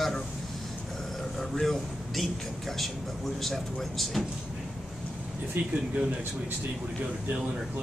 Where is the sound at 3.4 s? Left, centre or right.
Centre.